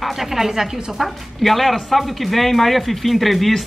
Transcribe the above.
Quer finalizar aqui o seu quadro? Galera, sábado que vem, Maria Fifi entrevista.